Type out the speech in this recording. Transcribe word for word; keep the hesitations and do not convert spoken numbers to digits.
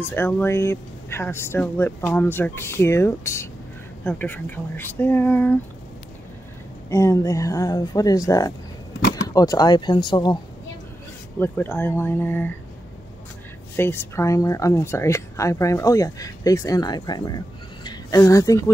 L A pastel lip balms are cute. They have different colors there. And they have, what is that? Oh, it's eye pencil, liquid eyeliner, face primer. I mean, sorry, eye primer. Oh yeah, face and eye primer. And I think we